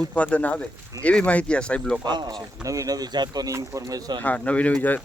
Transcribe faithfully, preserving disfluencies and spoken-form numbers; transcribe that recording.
ઉત્પાદન આવે એવી માહિતી આ સાહેબ લોકો આપે છે. નવી નવી જાતોની ઇન્ફોર્મેશન. હા, નવી નવી.